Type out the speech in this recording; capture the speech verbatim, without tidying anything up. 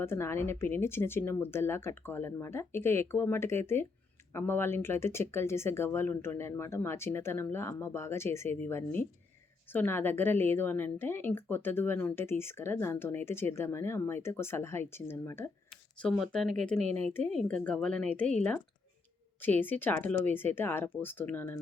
తర్వాత నానిన పిండిని చిన్న చిన్న ముద్దల్లా కట్టుకోవాలన్నమాట. ఇక ఎక్కువ మటుకైతే అమ్మ వాళ్ళ ఇంట్లో అయితే చెక్కలు చేసే గవ్వలు ఉంటుండే అనమాట. మా చిన్నతనంలో అమ్మ బాగా చేసేది ఇవన్నీ. సో నా దగ్గర లేదు అని అంటే ఇంకా కొత్త దువ్వెన ఉంటే తీసుకురా, దాంతోనైతే చేద్దామని అమ్మ అయితే ఒక సలహా ఇచ్చిందనమాట. సో మొత్తానికైతే నేనైతే ఇంకా గవ్వలనైతే ఇలా చేసి చాటలో వేసి అయితే ఆరపోస్తున్నాను.